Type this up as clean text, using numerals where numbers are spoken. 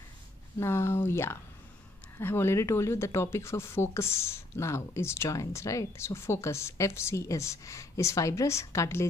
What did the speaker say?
Now, yeah, I have already told you the topic for focus now is joints, right? So focus, FCS, is fibrous, cartilage.